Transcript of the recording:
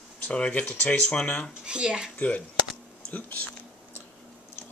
So do I get to taste one now? Yeah. Good. Oops.